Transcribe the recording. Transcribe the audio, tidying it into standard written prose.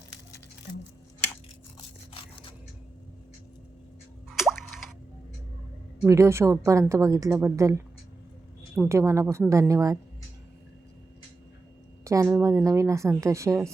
Video शेवटपर्यंत बघितल्याबद्दल तुमचे मनापासून धन्यवाद. चॅनलमध्ये नवीन असाल तर शेअर.